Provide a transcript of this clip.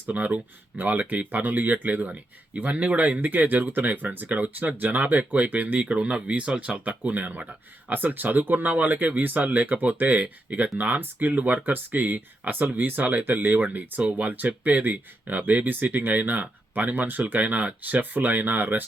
చేస్తున్నారు, వాళ్ళకి పనులు ఇవ్వట్లేదు అని. ఇవన్నీ కూడా ఎందుకే జరుగుతున్నాయి ఫ్రెండ్స్. ఇక్కడ వచ్చిన జనాభా ఎక్కువైపోయింది, ఇక్కడ ఉన్న వీసాలు చాలా తక్కువ ఉన్నాయి అనమాట. అసలు చదువుకున్న వాళ్ళకే వీసాలు లేకపోతే ఇక నాన్ స్కిల్డ్ వర్కర్స్కి అసలు వీసాలు అయితే లేవండి. సో వాళ్ళు చెప్పేది బేబీ సిట్టింగ్ అయినా, పని మనుషులకైనా, చెఫ్లైనా,